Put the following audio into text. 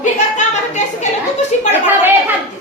बिगर कामाचं टेस्ट केलं तू कशी बडबड. ए, थांब, ए, थांब.